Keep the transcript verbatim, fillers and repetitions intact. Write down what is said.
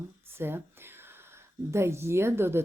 Це дає додатково.